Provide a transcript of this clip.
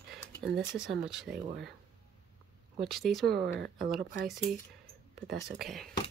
And this is how much they were. Which these were a little pricey, but that's okay.